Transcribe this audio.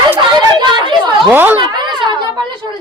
বল। না পারলে সরে।